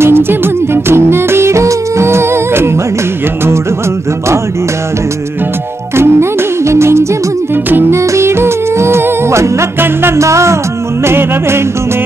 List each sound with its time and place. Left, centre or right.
0.0 s music: right
5.9 s music: right